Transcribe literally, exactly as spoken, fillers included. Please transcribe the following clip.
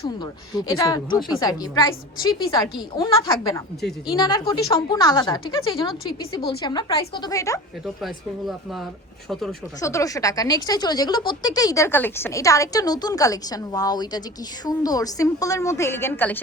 সুন্দর। এটা Two piece এগুলো, হ্যাঁ, টু পিস আর কি, price three piece আর কি, ওড়না থাকবে না। জি জি জি, ইনার আর কোটি সম্পূর্ণ আলাদা, ঠিক আছে? এই জন্য থ্রি পিসই বলছি আমরা। প্রাইস কত ভাই এটা? এটা প্রাইস পড়বে হলো আপনার সতেরোশো টাকা। সতেরোশো টাকা। নেক্সটটাই চলে, যেগুলো প্রত্যেকটা ঈদের কালেকশন। এটা আরেকটা নতুন কালেকশন। ওয়াও, এটা যে কি সুন্দর, সিম্পলের মধ্যে এলিগেন্ট কালেকশন।